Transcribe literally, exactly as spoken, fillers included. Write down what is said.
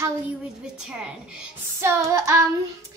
How you would return. So, um.